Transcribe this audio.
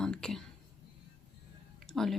Алюмінієві.